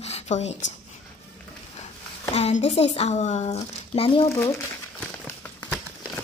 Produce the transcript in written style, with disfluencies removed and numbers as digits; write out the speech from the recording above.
For it. And this is our manual book.